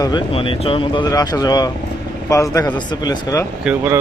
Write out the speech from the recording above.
হবে, মানে চরমোন্তাজের আসা যাওয়া পাস দেখা যাচ্ছে প্লেস করা খেউপাড়া।